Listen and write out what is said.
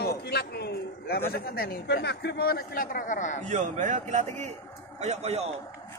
Kilat mu. Lah masuk ngenteni. Ben magrib mau nek kilat ora karuan. Iya, mbak kilat iki koyok-koyok.